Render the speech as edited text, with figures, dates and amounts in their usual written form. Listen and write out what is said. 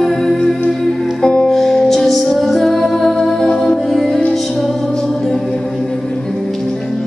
Just look over your shoulder.